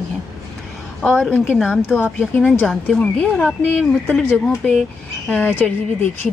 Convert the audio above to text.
हैं और उनके नाम तो आप यकीनन जानते होंगे और आपने मुख्तलिफ़ जगहों पे चढ़ी हुई देखी।